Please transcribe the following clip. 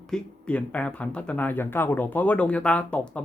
พลิกเปลี่ยนแปลผันพัฒนาอย่างก้าวกระโดดเพราะว่าดวงชะตาตกตำ